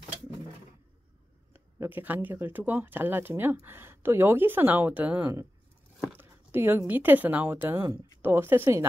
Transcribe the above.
이렇게 간격을 두고 잘라주면 또 여기서 나오든 또 여기 밑에서 나오든 또 새순이.